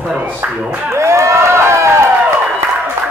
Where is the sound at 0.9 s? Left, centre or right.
Right.